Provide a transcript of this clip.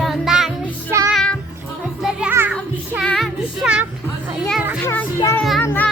Göndermişəm. Hazırım, düşərmişəm.